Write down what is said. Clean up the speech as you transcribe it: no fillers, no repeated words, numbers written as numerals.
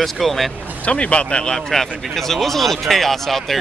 It was cool, man. Tell me about that lap traffic, because there was a little chaos out there.